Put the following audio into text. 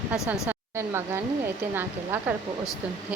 అసలు నేను మగాన్ని అయితే నాకెలా కడుపు వస్తుంది?